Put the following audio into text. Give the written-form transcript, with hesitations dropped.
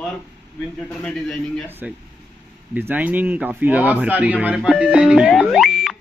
और विंचेस्टर में डिजाइनिंग है। सही, डिजाइनिंग काफ़ी ज़्यादा भरपूर हमारे पास डिजाइनिंग।